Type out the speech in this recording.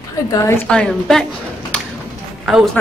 Hi guys, I am back. I was not.